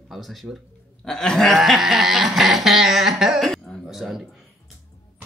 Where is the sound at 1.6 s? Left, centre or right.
Centre.